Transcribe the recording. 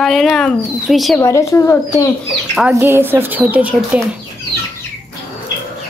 ना पीछे बड़े शूज़ होते हैं, आगे ये सिर्फ छोटे छोटे हैं।